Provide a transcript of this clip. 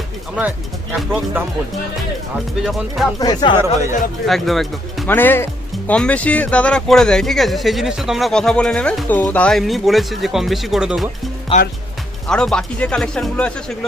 আমরা অ্যাপ্রক্স দাম বলি, আসবে যখন তখন কনসিডার হয়ে যাবে। একদম একদম, মানে কম বেশি দাদারা করে দেয়, ঠিক আছে? সেই জিনিসটা তোমরা কথা বলে নেবে। তো দাদা এমনি বলেছে যে কম বেশি করে দেবো। আর আরও বাকি যে কালেকশানগুলো আছে সেগুলো।